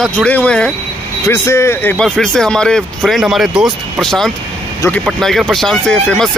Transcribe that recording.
जुड़े हुए हैं फिर से एक बार फिर से हमारे फ्रेंड, हमारे दोस्त प्रशांत, जो कि पटनाइकर प्रशांत से फेमस।